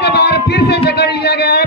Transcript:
बार फिर से जकड़ लिया गया है।